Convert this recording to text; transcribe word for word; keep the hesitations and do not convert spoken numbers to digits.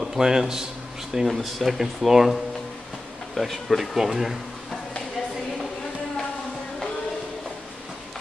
The plants, staying on the second floor. It's actually pretty cool in here.